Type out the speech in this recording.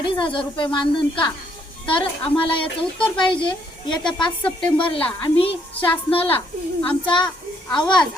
2,500 रुपये मानधन का? तर आम्हाला याचं उत्तर पाहिजे. येत्या 5 सप्टेंबरला आम्ही शासनाला आमचा आवाज.